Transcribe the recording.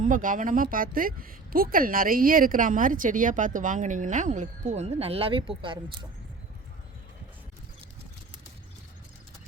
ரொம்ப கவனமாக பார்த்து பூக்கள் நிறைய இருக்கிற மாதிரி செடியாக பார்த்து வாங்கினீங்கன்னா உங்களுக்கு பூ வந்து நல்லாவே பூக்க ஆரம்பிச்சிடும்.